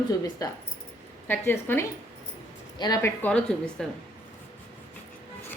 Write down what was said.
చూపిస్తా. కట్ చేసుకొని ఎలా పెట్టుకోవాలో చూపిస్తాను.